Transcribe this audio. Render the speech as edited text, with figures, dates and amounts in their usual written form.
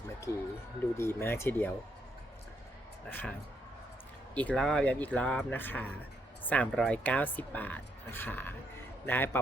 เมื่อกี้ดูดีมากทีเดียว นะคะ อีกรอบย้ำอีกรอบนะคะ 390 บาทนะคะ ได้